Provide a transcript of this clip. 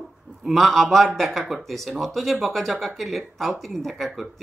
মা আবার দেখা করতে এসেছেন, অত যে বকাঝকা খেলেন তাও তিনি দেখা করতে।